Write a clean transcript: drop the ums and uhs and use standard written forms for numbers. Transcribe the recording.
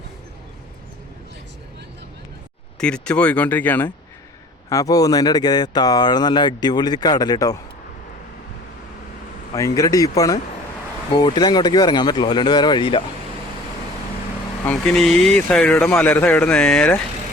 തിരിച്ചു പോയിക്കൊണ്ടിരിക്കുകയാണ്. ആ പോകുന്നതിന്റെ ഇടയ്ക്ക് താഴെ നല്ല അടിപൊളി ഒരു കടൽ കേട്ടോ. ഭയങ്കര ഡീപ്പാണ്. ബോട്ടിൽ അങ്ങോട്ടേക്ക് ഇറങ്ങാൻ പറ്റുള്ളൂ, അല്ലാണ്ട് വേറെ വഴിയില്ല. നമുക്കിനി ഈ സൈഡിലൂടെ മലയുടെ സൈഡിലൂടെ നേരെ.